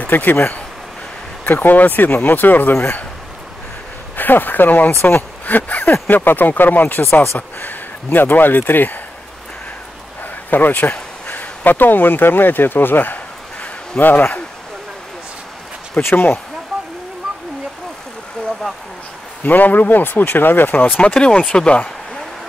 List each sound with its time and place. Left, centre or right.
0.1 s speech: left
2.7 s speech: left
4.2 s speech: left
5.0 s a sound: left
6.0 s speech: left
10.5 s speech: left
16.0 s speech: left
19.4 s speech: left
21.0 s speech: centre